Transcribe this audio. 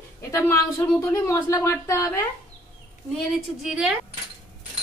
এটা মাংসের মতনই মশলা বাটতে হবে। নিয়ে নিচ্ছি জিরে।